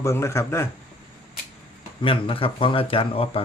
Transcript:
เบิ่งนะครับเด้อ แม่นนะครับ ของอาจารย์ อ.ปาก